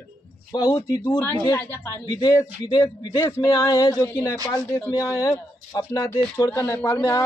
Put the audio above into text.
बहुत ही दूर विदेश विदेश विदेश विदेश में आए हैं, जो कि नेपाल देश में आए हैं, अपना देश छोड़कर नेपाल में आए।